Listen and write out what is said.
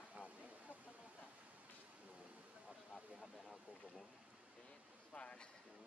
អត់ស្អាតគេហត់ដែរហៅគោកមុំ ទេស្វា។